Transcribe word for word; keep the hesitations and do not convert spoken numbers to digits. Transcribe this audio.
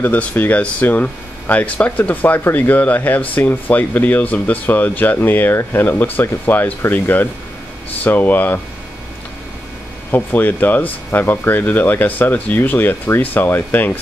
To this for you guys soon. I expect it to fly pretty good. I have seen flight videos of this uh, jet in the air, and it looks like it flies pretty good. So uh, hopefully it does. I've upgraded it. Like I said, it's usually a three cell, I think.